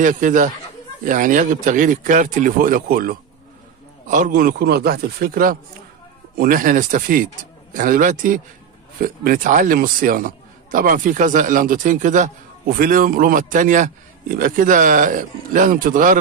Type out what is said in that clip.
هي كده يعني يجب تغيير الكارت اللي فوق ده كله. أرجو ان يكون وضحت الفكرة وان إحنا نستفيد. إحنا دلوقتي بنتعلم الصيانة. طبعا في كذا لندتين كده وفي لمبة تانية، يبقى كده لازم تتغير.